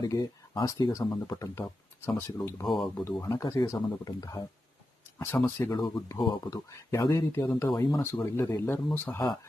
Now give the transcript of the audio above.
ಆಸ್ತಿಗೆ ಸಂಬಂಧಪಟ್ಟಂತಹ ಸಮಸ್ಯೆಗಳು ಉದ್ಭವ ಆಗ್ಬೋದು, ಹಣಕಾಸಿಗೆ ಸಂಬಂಧಪಟ್ಟಂತಹ ಸಮಸ್ಯೆಗಳು ಉದ್ಭವ ಆಗ್ಬೋದು. ಯಾವುದೇ ರೀತಿಯಾದಂತಹ ವೈಮನಸ್ಸುಗಳಿಲ್ಲದೆ ಎಲ್ಲರನ್ನೂ ಸಹ.